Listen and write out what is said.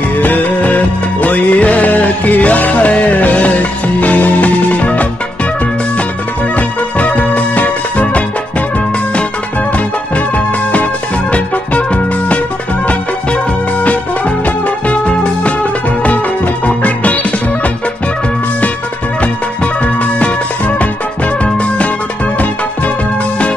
وياك يا حياتي.